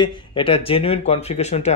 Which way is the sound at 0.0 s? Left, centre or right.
Centre.